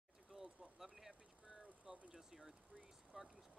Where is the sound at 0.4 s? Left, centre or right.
Centre.